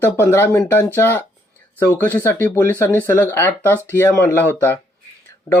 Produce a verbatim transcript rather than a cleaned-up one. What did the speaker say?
पंधरा मिनिटांच्या चौकशीसाठी पोलिसांनी सलग आठ तास ठिय्या मांडला होता. डॉ.